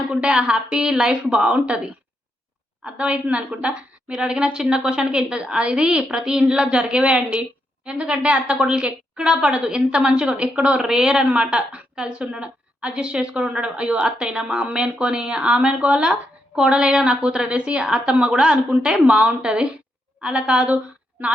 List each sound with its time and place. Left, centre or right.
0.1 s a woman's voice: right